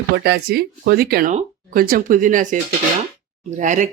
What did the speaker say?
போட்டாச்சு. கொதிக்கணும். கொஞ்சம் புதினா சேர்த்துக்கலாம். ஒரு அரை.